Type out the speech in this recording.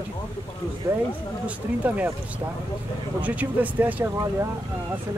Dos 10 e dos 30 metros, tá? O objetivo desse teste é avaliar a aceleração.